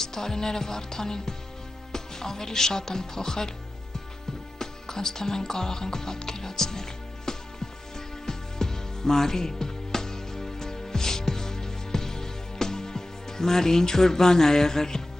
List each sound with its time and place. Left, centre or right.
0.0 s music: centre
1.9 s speech: centre
4.6 s speech: centre
8.3 s music: centre